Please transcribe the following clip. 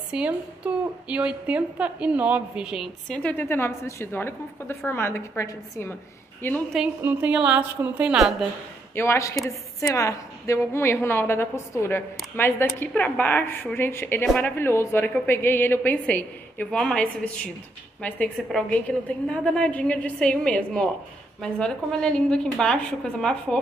189, gente. 189 esse vestido. Olha como ficou deformado aqui parte de cima. E não tem elástico, não tem nada. Eu acho que eles, sei lá, deu algum erro na hora da costura. Mas daqui pra baixo, gente, ele é maravilhoso. A hora que eu peguei ele, eu pensei, eu vou amar esse vestido. Mas tem que ser pra alguém que não tem nada, nadinha de seio mesmo, ó. Mas olha como ele é lindo aqui embaixo, coisa mais fofa.